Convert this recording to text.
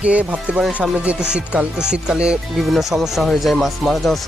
ভাবতে পারেন সামনে যেহেতু শীতকাল, তো শীতকালে বিভিন্ন সমস্যা হয়ে যায়, মাছ মারা যাওয়ার।